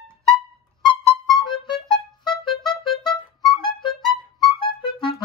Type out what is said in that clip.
(no speech)